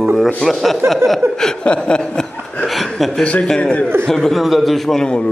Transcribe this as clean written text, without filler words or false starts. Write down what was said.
Olur. Teşekkür ediyorum. Benim de düşmanım olur.